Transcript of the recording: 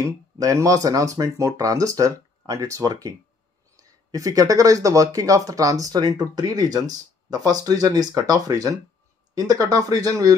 The NMOS enhancement mode transistor and its working. If we categorize the working of the transistor into three regions, the first region is cutoff region. In the cutoff region, we will